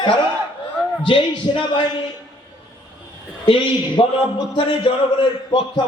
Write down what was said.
কারণ যেই সেনাবাহিনী এই গণ অভ্যুত্থানে জনগণের পক্ষে।